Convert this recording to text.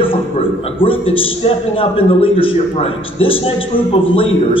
Different group, a group that's stepping up in the leadership ranks. This next group of leaders.